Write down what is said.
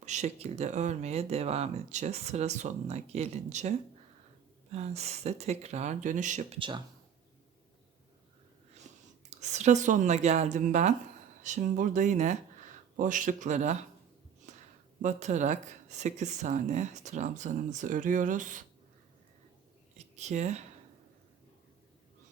Bu şekilde örmeye devam edeceğiz. Sıra sonuna gelince ben size tekrar dönüş yapacağım. Sıra sonuna geldim ben. Şimdi burada yine boşluklara batarak 8 tane trabzanımızı örüyoruz. 2.